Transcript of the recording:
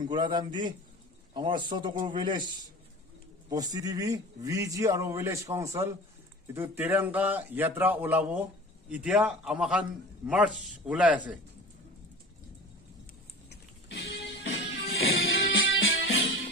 Kura time te amar Sotokur village bosti te bi VG aro village council etu Tiranga Yatra ulabo. Etia ama khan march ulai ase.